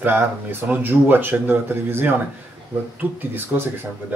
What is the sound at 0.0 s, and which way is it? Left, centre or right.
Speech, right.